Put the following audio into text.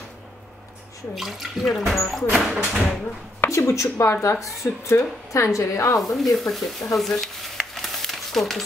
Şöyle yarım daha koyayım yeterli. 2,5 bardak sütü tencereye aldım. Bir pakette hazır çikolata.